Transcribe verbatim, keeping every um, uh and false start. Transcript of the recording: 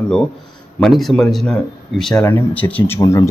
లో మనీకి సంబంధించిన విషయాలన్నీ చర్చించుకుంటాం.